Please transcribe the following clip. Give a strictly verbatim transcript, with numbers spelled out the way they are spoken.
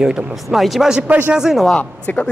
良いと思います。まあ一番失敗しやすいのは、せっかく。